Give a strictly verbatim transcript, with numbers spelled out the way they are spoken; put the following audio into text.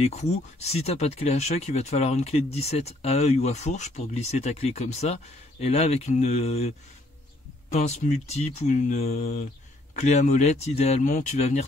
L'écrou, si t'as pas de clé à choc, il va te falloir une clé de dix-sept à œil ou à fourche pour glisser ta clé comme ça. Et là, avec une euh, pince multiple ou une euh, clé à molette, idéalement, tu vas venir